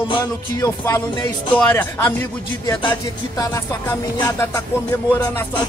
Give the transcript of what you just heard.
Mano, que eu falo não é história. Amigo de verdade que tá na sua caminhada, tá comemorando a sua.